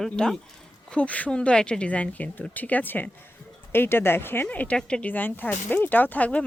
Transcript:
খুব সুন্দর একটা ডিজাইন কিন্তু, ঠিক আছে? এইটা দেখেন, এটা একটা ডিজাইন থাকবে, এটাও থাকবে।